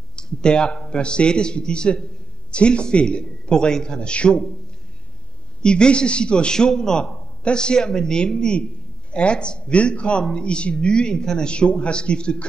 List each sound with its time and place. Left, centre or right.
0.1 s a man's voice: left
5.6 s a man's voice: left